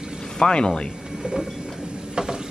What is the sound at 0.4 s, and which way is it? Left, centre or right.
Speech, left.